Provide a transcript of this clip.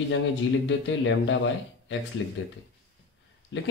की जगह जी लिख देते, lambda by x लिख देते। लेकिन।